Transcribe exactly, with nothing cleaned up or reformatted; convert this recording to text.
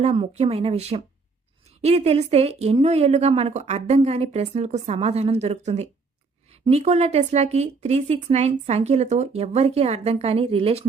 ముఖ్యమైన విషయం. ఇది తెలిస్తే ఎన్నో ఏళ్లుగా మనకు అర్థం కాని ప్రశ్నలకు సమాధానం దొరుకుతుంది. నికోలా టెస్లాకి three six nine సంఖ్యలతో ఎవ్వరికీ అర్థం కాని రిలేషన్.